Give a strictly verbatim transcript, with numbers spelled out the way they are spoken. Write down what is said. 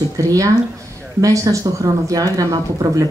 τρία, μέσα στο χρονοδιάγραμμα που προβλεπόταν.